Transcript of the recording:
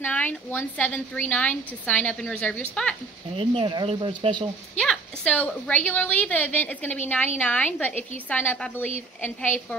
9-1739 to sign up and reserve your spot. And isn't there an early bird special? Yeah, so regularly the event is going to be $99, but if you sign up, I believe, and pay for